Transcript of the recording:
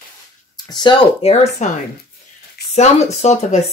So, air sign. Some sort of a